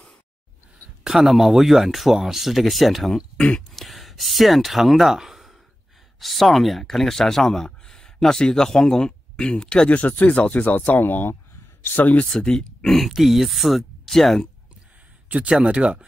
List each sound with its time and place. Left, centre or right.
1.0 s speech: centre
3.3 s speech: centre
3.7 s speech: centre
9.8 s speech: left
12.3 s speech: centre
15.2 s speech: right